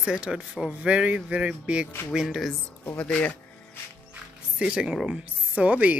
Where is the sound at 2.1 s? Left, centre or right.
Centre.